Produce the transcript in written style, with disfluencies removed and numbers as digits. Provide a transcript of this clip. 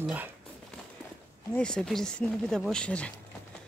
Neyse birisinin evi de boş verin.